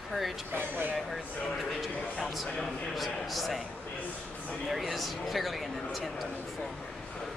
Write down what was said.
Encouraged by what I heard the individual council members saying. There is clearly an intent to move forward.